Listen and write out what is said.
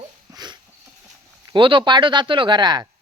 हो, तो पाडो जातलो घरात.